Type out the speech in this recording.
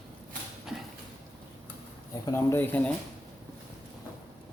এখন আমরা এখানে।